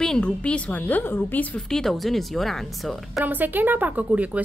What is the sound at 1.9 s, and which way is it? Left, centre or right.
Speech, centre.